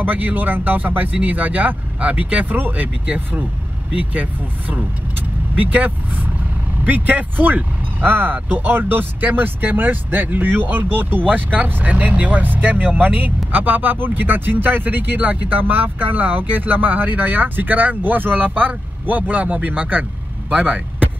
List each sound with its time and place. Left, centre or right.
0.0 s speech: right